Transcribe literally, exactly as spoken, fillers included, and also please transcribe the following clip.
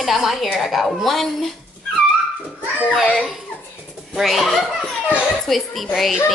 Down my hair, I got one more braid, twisty braid thing.